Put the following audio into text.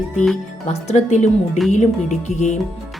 തീ വസ്ത്രത്തിലും മുടിയിലും പിടിക്കുകയും.